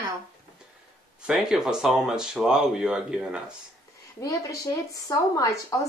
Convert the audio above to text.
Thank you for so much love you are giving us. We appreciate so much all.